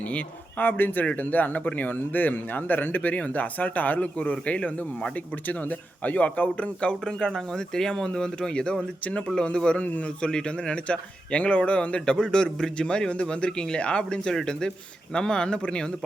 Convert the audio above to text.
நீ அப்படின்னு சொல்லிட்டு வந்து அன்னபூர்ணி வந்து அந்த ரெண்டு பேரையும் வந்து அசால்ட்டாக ஆளுக்கு ஒரு ஒரு கையில் வந்து மடக்கி பிடிச்சதும் வந்து ஐயோ அக்கா விட்டுருங்க விட்டுருங்கக்கா, நாங்கள் வந்து தெரியாமல் வந்து வந்துட்டோம், ஏதோ வந்து சின்ன பிள்ளை வந்து வரும்னு சொல்லிட்டு வந்து நினச்சா எங்களோட வந்து double door bridge மாதிரி வந்து வந்திருக்கீங்களே அப்படின்னு சொல்லிட்டு வந்து நம்ம அன்னபூர்ணியை வந்து.